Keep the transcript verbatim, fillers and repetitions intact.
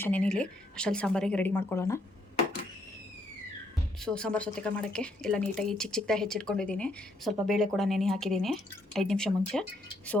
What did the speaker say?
ನೆನೀಲಿ, ಅಷ್ಟರಲ್ಲಿ ಸಾಂಬಾರಿಗೆ ರೆಡಿ ಮಾಡ್ಕೊಳ್ಳೋಣ. ಸೊ ಸಾಂಬಾರು ಸೌತೆಕಾಯಿ ಮಾಡೋಕ್ಕೆ ಎಲ್ಲ ನೀಟಾಗಿ ಚಿಕ್ಕ ಚಿಕ್ಕದಾಗಿ ಹೆಚ್ಚಿಟ್ಕೊಂಡಿದ್ದೀನಿ. ಸ್ವಲ್ಪ ಬೇಳೆ ಕೂಡ ನೆನೆ ಹಾಕಿದ್ದೀನಿ ಐದು ನಿಮಿಷ ಮುಂಚೆ. ಸೊ.